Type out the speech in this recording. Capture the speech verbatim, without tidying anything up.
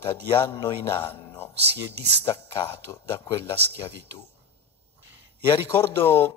Di anno in anno si è distaccato da quella schiavitù. E a ricordo